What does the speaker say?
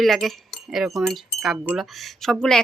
লাগে এরকমের কাপগুলো সবগুলো।